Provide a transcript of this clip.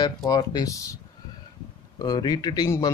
For this retreating.